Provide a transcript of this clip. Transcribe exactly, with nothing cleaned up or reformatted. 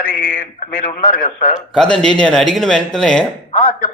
మరి మీరు ఉన్నారు కదా సార్. కాదండి, నేను అడిగిన వెంటనే. ఆ, చెప్పండి.